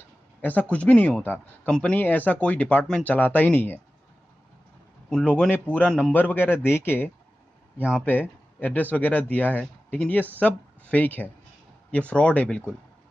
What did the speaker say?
ऐसा कुछ भी नहीं होता। कंपनी ऐसा कोई डिपार्टमेंट चलाता ही नहीं है। उन लोगों ने पूरा नंबर वगैरह दे के यहाँ पे एड्रेस वगैरह दिया है, लेकिन ये सब फेक है, ये फ्रॉड है बिल्कुल।